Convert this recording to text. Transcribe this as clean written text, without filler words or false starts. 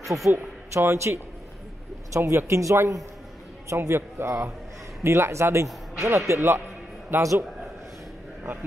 Phục vụ cho anh chị trong việc kinh doanh, trong việc đi lại gia đình rất là tiện lợi, đa dụng.